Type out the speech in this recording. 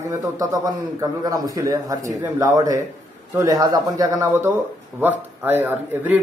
में तो उतना तो अपन कंट्रोल करना मुश्किल है, हर चीज़ में मिलावट है। तो लिहाजा अपन क्या करना, वो तो वक्त एवरी।